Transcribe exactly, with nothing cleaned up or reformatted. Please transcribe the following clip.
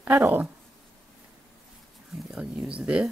at all. Maybe I'll use this.